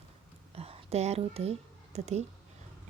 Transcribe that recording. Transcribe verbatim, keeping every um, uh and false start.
तयार होतं आहे, तर ते.